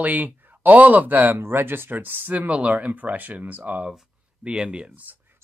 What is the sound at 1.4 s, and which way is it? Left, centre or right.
Speech, right.